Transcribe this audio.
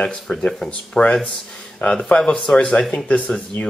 Decks for different spreads. The Five of Swords, I think this is you.